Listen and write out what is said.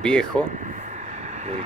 Viejo, del